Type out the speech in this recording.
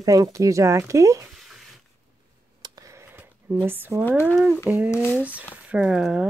Thank you, Jackie. And this one is from